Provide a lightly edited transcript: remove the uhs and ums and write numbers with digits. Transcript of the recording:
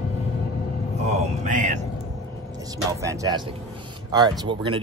Oh man, they smell fantastic. All right, so what we're gonna